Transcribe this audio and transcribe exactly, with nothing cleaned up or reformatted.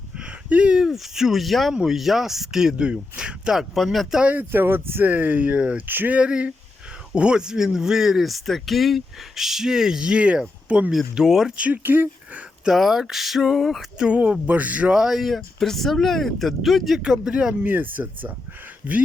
І в цю яму я скидаю. Так, пам'ятаєте оцей е, чері? Ось він виріс такий. Ще є помідорчики. Так що, хто бажає, представляєте, до декабря місяця.